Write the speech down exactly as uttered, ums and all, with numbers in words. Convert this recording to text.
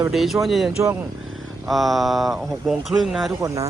สวัสดีช่วงเย็นๆช่วง หกโมงครึ่งนะทุกคนนะ